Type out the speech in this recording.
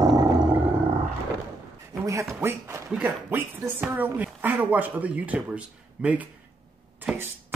And we have to wait. We got to wait for the cereal. I had to watch other YouTubers make taste.